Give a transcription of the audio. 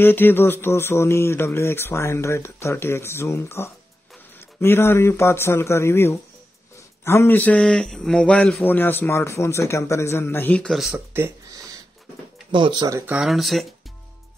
ये थी दोस्तों सोनी WX500 30x zoom का मेरा रिव्यू, 5 साल का रिव्यू। हम इसे मोबाइल फोन या स्मार्टफोन से कंपैरिजन नहीं कर सकते बहुत सारे कारण से।